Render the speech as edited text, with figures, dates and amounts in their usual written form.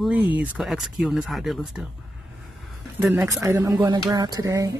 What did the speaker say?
Please go execute on this hot deal and steal. The next item I'm going to grab today